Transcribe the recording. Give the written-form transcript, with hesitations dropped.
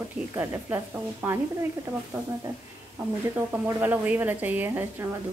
ठीक कर रहे फ्लश का, वो पानी पता नहीं क्यों टपकता उसमें से। अब मुझे तो कमोड वाला वही वाला चाहिए, रेस्टोरेंट वाला।